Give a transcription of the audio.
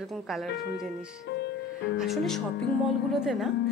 এরকম কালারফুল জিনিস। আসলে শপিং মলগুলোতে না।